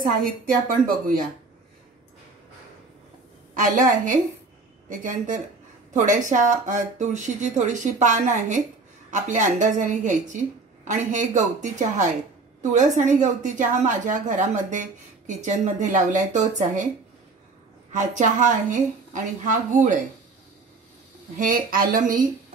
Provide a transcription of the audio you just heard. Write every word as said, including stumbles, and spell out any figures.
साहित्य आपण बघूया. आलं आहे, त्याच्यानंतर थोड्याशा तुळशीची थोडीशी पान आहेत, आपल्या अंदाजाने घ्यायची. आणि हे गवती चहा आहे. तुळस आणि गवती चहा माझ्या घरामध्ये किचनमध्ये लावला आहे तोच आहे. हा चहा आहे आणि हा गूळ आहे. हे आलं मी.